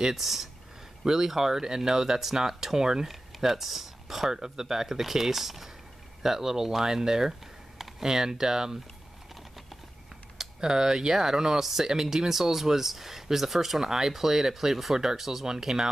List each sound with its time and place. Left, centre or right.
0.1 s speech: centre
10.3 s speech: centre